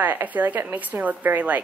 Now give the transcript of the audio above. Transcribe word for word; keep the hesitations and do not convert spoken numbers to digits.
I feel like it makes me look very like